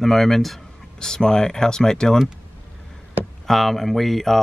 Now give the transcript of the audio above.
The moment, it's my housemate Dylan, and we are